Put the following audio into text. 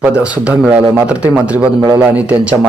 पद सुद्धा मिळालं. मात्र ते मंत्रिपद मिळालं आणि त्यांच्या.